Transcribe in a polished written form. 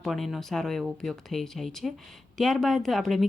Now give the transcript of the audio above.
પણ એનો સારો એવો ઉપયોગ થઈ જાય છે. ત્યારબાદ આપણે.